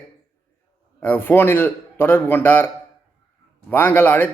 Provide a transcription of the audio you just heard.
ஃபோனில் தொடர்பு கொண்டார். வாங்கள் அழைத்து.